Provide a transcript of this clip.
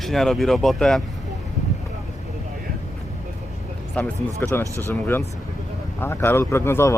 Skrzynia robi robotę. Sam jestem zaskoczony, szczerze mówiąc. A Karol prognozował.